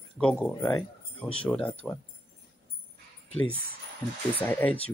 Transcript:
Google, right? I'll show that one. Please and please, I urge you.